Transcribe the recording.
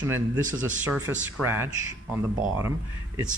And this is a surface scratch on the bottom. It's